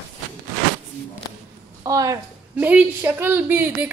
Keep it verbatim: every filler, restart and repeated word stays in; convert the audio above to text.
और मेरी शक्ल भी देख।